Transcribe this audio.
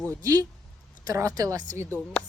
Воді втратила свідомість.